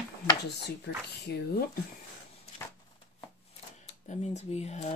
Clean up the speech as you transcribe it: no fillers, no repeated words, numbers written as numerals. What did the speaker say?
which is super cute. That means we have